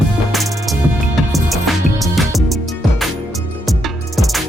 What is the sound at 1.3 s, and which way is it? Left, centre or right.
Music, centre.